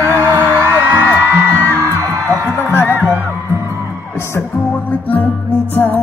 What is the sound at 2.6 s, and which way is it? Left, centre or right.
Music, left.